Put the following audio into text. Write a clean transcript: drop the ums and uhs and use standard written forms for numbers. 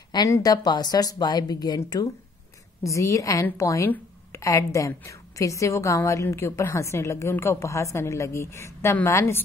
And the passers by began to jeer and point at them. फिर से वो गांव वाले उनके ऊपर हंसने लगे, उनका उपहास करने लगे। The man.